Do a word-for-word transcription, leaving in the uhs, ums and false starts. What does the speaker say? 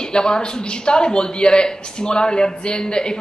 Lavorare sul digitale vuol dire stimolare le aziende e i